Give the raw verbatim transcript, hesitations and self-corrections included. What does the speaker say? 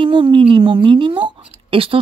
Mínimo, mínimo, mínimo, estos.